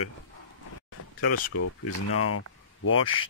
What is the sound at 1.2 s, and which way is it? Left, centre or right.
Speech, left.